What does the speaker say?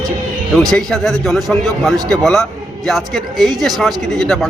এবং সেই সাথে সাথে জনসংযোগ, মানুষকে বলা যে আজকের এই যে সংস্কৃতি যেটা।